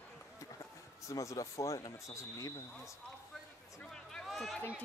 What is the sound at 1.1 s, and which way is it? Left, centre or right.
Speech, left.